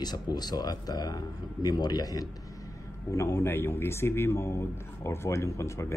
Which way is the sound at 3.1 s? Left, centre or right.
Left.